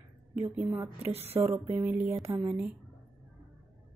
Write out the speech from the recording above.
जो कि मात्र 100 रुपये में लिया था मैंने।